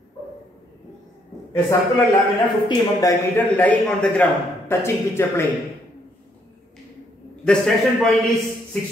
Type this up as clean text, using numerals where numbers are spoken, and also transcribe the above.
A circular lamina 50 mm diameter lying on the ground, touching picture plane. The station point is 6.